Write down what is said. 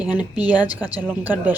এখানে পেঁয়াজ, কাঁচা লঙ্কার।